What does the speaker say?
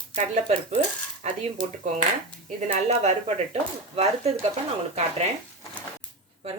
கடலைப்பருப்பு அதையும் போட்டுக்கோங்க. இது நல்லா வறுபடட்டும். வறுத்ததுக்கப்புறம் நான் உங்களுக்கு காட்டுறேன். பாருங்க.